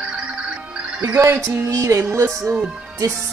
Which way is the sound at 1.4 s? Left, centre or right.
Right.